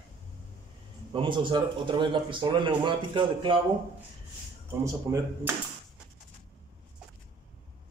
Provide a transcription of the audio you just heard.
Vamos a usar otra vez la pistola neumática de clavo. Vamos a poner.